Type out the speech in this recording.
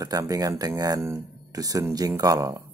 Berdampingan dengan Dusun Jengkol.